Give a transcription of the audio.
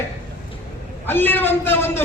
ಅಲ್ಲಿರುವಂತ ಒಂದು.